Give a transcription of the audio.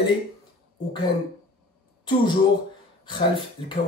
وكان toujours خلف.